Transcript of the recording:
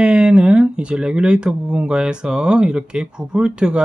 는 이제 레귤레이터 부분과 해서 이렇게 9V가